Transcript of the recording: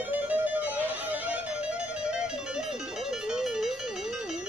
(no speech)